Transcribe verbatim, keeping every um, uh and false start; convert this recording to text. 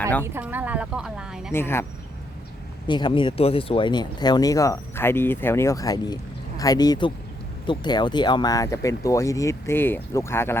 เนาะ ขายดีทั้งหน้าร้านแล้วก็ออนไลน์นะคะ นี่ครับ นี่ครับมีแต่ตัวสวยๆเนี่ย แถวนี้ก็ขายดี แถวนี้ก็ขายดี ขายดีทุกทุกแถวที่เอามาจะเป็นตัวฮิตๆที่ลูกค้ากำลัง